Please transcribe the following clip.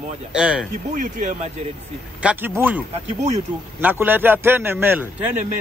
Moja. Kibuyu tu ya maji Red Sea. Kakibuyu. Kakibuyu tu. Nakuletea 10 ml. 10 ml.